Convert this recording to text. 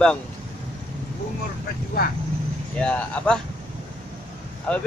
Bang? Bungur Pejuang. Ya, apa? Apa?